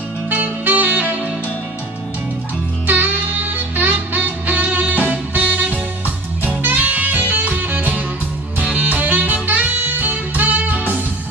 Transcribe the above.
(no speech)